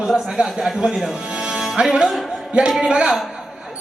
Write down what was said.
मुजरा सांगा अगदी आठवणीनं. आणि म्हणून या ठिकाणी बघा.